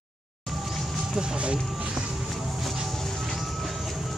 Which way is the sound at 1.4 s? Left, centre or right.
Right.